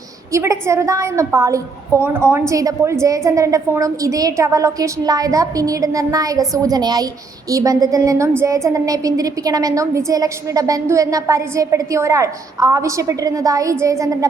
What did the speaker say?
ഇവിടെ ചെറുതായൊന്ന് പാളി. Phone on ചെയ്തപ്പോൾ ജയചന്ദ്രന്റെ ഫോണും ഇതേ ടവർ ലൊക്കേഷനിലായത് പിന്നീട് നിർണായക സൂചനയായി. ഈ ബന്ധത്തിൽ നിന്നും ജയചന്ദ്രനെ പിന്തിരിപ്പിക്കണമെന്നും വിജയലക്ഷ്മിയുടെ ബന്ധു എന്ന് പരിചയപ്പെടുത്തിയ ഒരാൾ ആവശ്യപ്പെട്ടിരുന്നതായി ജയചന്ദ്രന്റെ